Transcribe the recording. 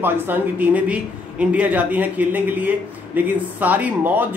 पाकिस्तान की टीमें भी इंडिया जाती हैं खेलने के लिए, लेकिन सारी मौत।